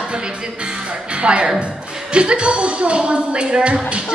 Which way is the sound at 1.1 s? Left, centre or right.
Right.